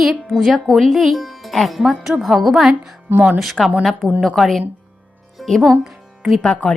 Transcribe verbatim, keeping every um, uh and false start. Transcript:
পূজা করলেই একমাত্র ভগবান মনস্কামনা পূর্ণ করেন এবং কৃপা করেন।